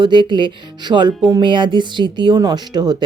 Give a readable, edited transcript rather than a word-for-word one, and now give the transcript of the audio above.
দেখলে স্বল্পমেয়াদী স্মৃতিও নষ্ট হতে।